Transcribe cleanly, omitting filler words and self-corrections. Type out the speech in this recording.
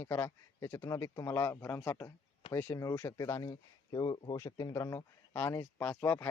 करा. याच्यातून बी तुम्हाला भरमसाठ पैसे मिळू शकतात आणि हे होऊ शकते मित्रांनो. आणि पाचवा.